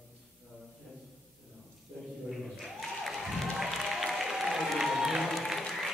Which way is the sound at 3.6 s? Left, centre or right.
Centre.